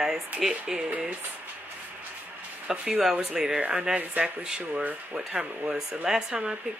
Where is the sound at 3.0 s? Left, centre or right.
Centre.